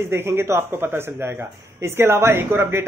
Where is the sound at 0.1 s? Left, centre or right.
Right.